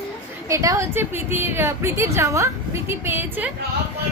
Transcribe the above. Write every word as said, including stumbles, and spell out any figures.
এটা হচ্ছে প্রীতির প্রীতির জামা, প্রীতি পেয়েছে।